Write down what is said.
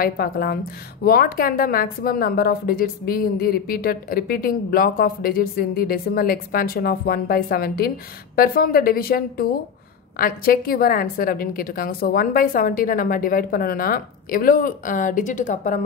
பார்க்கலாம். What can the maximum number of digits be in the repeating block of digits in the decimal expansion of 1 by 17? Perform the division to check your answer அப்படின்னு கேட்டிருக்காங்க. So 1 by 17 நம்ம divide பண்ணணும்னா எவ்வளோ டிஜிட்டுக்கு அப்புறமா?